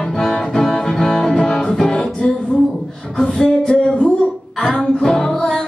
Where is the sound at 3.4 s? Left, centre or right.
Left.